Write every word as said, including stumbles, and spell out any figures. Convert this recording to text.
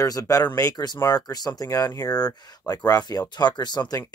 There's a better maker's mark or something on here, like Raphael Tuck or something.